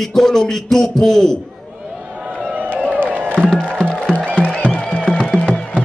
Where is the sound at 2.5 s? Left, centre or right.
Right.